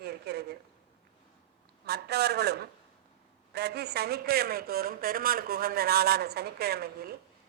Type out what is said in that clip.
இருக்கிறது. மற்றவர்களும் பிரதி சனிக்கிழமை தோறும் பெருமாளுக்கு உகந்த நாளான சனிக்கிழமையில்.